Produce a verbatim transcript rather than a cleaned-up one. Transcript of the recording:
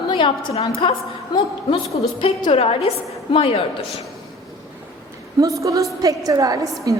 Bunu yaptıran kas musculus pectoralis major'dur. Musculus pectoralis minor.